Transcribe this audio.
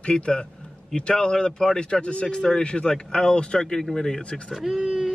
Pita. You tell her the party starts at 6:30. She's like, I'll start getting ready at 6:30.